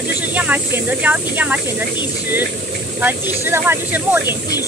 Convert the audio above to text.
就是要么选择交替，要么选择计时。计时的话就是末点计。